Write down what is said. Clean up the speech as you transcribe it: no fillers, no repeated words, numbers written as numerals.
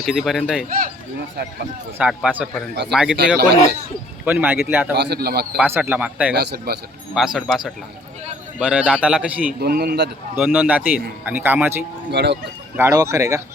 कितीपर्यंत आहे? 60-65 पर्यंत. मागितले का कोणी? कोणी मागितले आता? 62ला मागताय. 65ला मागताय का? 62, 62. 65, 62ला. बरं, दाताला कशी? दोन दोन दात. दोन दोन दाती. आणि कामाची? गाडा. गाडा वखर आहे का?